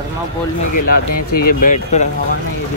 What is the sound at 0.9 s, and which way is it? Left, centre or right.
Speech, left.